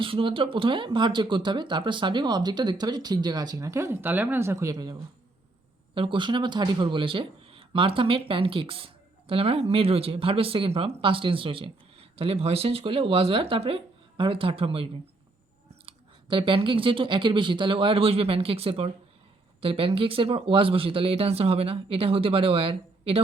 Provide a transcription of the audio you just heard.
শুধুমাত্র প্রথমে verb check করতে হবে, তারপর সাবজেক্ট এবং অবজেক্টটা দেখতে হবে যে ঠিক জায়গা আছে কিনা, ঠিক আছে? তাহলে আমরা অ্যান্সার খুঁজে পেয়ে যাবো। তারপর কোশ্চেন নাম্বার 34 বলেছে, Martha made pancakes. তাহলে আমরা মেড রয়েছে, ভার্বের second form, past tense রয়েছে, তাহলে ভয়েস চেঞ্জ করলে ওয়াজ ওয়ার, তারপরে ভার্বের থার্ড ফর্ম বসবে। তাহলে প্যানকেক্স যেহেতু একের বেশি, তাহলে ওয়ার বসবে প্যানকেক্সের পর। তাহলে প্যানকেক্সের পর ওয়াজ বসে, তাহলে এটা অ্যান্সার হবে না। এটা হতে পারে ওয়ার, এটা।